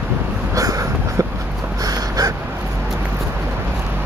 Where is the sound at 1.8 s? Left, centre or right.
Right.